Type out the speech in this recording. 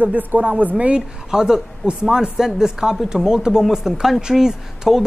Of this Quran was made. Hazrat Usman sent this copy to multiple Muslim countries, told